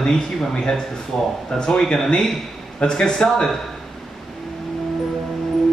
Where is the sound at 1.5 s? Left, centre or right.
Centre.